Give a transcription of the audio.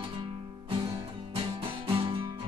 (no speech)